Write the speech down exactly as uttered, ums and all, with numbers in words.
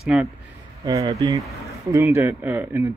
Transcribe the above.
Not uh, being loomed at uh, in the